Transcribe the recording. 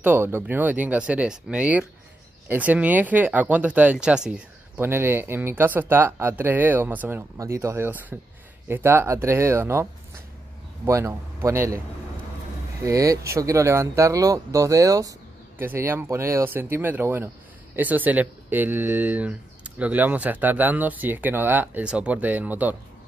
Todo, lo primero que tienen que hacer es medir el semieje a cuánto está el chasis. Ponele, en mi caso está a 3 dedos más o menos, malditos dedos. Está a 3 dedos, ¿no? Bueno, ponele. Yo quiero levantarlo 2 dedos, que serían ponerle 2 centímetros. Bueno, eso es lo que le vamos a estar dando si es que no da el soporte del motor.